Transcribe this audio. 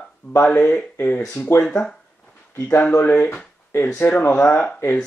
Vale 50, quitándole el 0 nos da el